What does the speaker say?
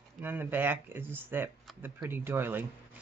And then the back is just the pretty doily.